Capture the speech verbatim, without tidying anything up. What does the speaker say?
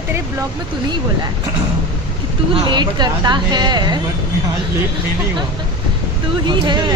तेरे ब्लॉग में तूने ही बोला है कि तू लेट हाँ, but आज करता है। मैं- बट मैं आज लेट मैं नहीं हुआ। तू ही है।